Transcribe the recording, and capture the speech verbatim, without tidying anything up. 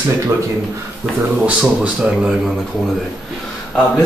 Slick looking with the little Silverstone logo in the corner there. Um,